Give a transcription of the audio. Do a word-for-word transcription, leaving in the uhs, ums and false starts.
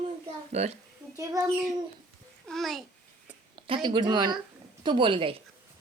बोल. ताती, good morning. तू बोल गई.